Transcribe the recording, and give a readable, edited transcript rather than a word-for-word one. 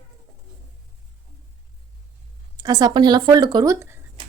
असं आपण ह्याला फोल्ड करूत.